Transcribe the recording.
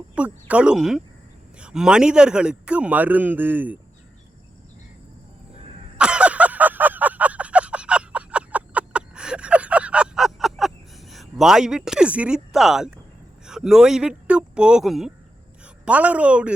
சிரிப்புகளும் மனிதர்களுக்கு மருந்து. வாய்விட்டு சிரித்தால் நோய்விட்டு போகும். பலரோடு.